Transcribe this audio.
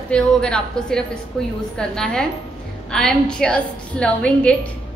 सकते हो अगर आपको सिर्फ इसको यूज करना है। I am just loving it.